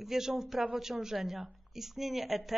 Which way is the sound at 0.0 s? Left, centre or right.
Centre.